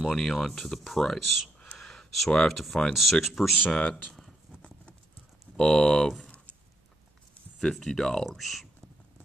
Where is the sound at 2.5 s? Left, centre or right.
Centre.